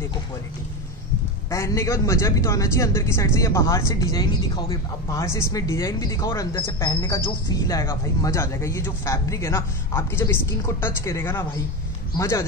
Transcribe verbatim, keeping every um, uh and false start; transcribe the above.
देखो क्वालिटी, पहनने के बाद मजा भी तो आना चाहिए अंदर की साइड से, या बाहर से डिजाइन ही दिखाओगे आप, बाहर से इसमें डिजाइन भी दिखाओ और अंदर से पहनने का जो फील आएगा भाई मजा आ जाएगा। ये जो फैब्रिक है ना आपकी जब स्किन को टच करेगा ना भाई मजा आ जाएगा।